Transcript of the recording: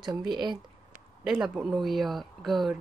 Đây là bộ nồi.